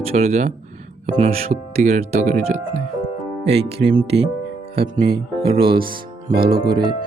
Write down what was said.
পরিচর্যা আপনার সত্যিকারের ত্বকের যত্নে। এই ক্রিমটি আপনি রোজ ভালো করে।